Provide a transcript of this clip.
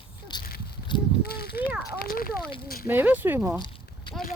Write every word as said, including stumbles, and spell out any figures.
Turuncu ya, onu dolduracağım. Meyve suyu mu? Evet.